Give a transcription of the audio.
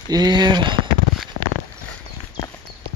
Ir.